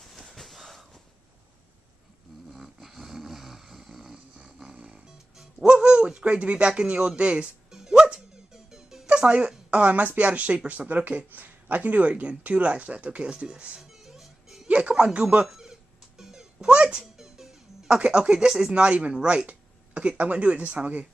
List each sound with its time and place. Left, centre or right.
0.0 s a sound: centre
2.5 s a sound: centre
4.7 s music: right
5.7 s speech: right
7.7 s dog: centre
9.0 s speech: right
13.7 s music: centre
14.7 s speech: right
15.4 s a sound: centre
17.0 s music: centre
17.8 s speech: centre